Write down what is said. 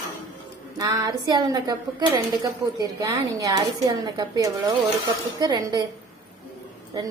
நான் அரிசி அளந்த கப்புக்கு 2 கப் ஊற்றிருக்கேன். நீங்கள் அரிசி அளந்த கப்பு எவ்வளோ, ஒரு கப்புக்கு ரெண்டு.